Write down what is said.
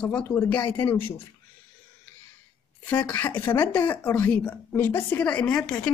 وارجعي تاني وشوفي. فمادة رهيبة. مش بس كده انها بتعتمد.